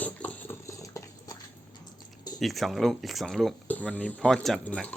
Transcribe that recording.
อีกสองลูก อีกสองลูก วันนี้พ่อจัดหนัก